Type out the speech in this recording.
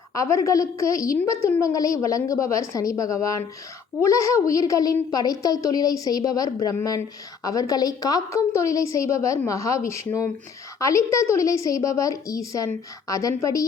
அவர்களுக்கு இன்ப துன்பங்களை வழங்குபவர் சனி பகவான். உலக உயிர்களின் படைத்தல் தொழிலை செய்பவர் பிரம்மன். அவர்களை காக்கும் தொழிலை செய்பவர் மகாவிஷ்ணு. அழித்தல் தொழிலை செய்பவர் ஈசன். அதன்படி.